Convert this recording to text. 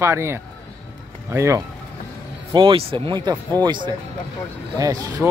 Farinha. Aí, ó. Força, muita força. É show.